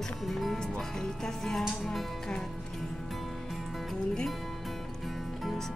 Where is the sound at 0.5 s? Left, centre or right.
Centre.